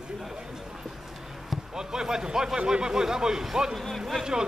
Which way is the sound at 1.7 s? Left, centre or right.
Centre.